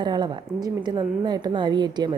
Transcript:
ധാരാളമാണ്. 5 മിനിറ്റ് നന്നായിട്ടൊന്ന് ആവി കയറ്റിയാൽ മതി.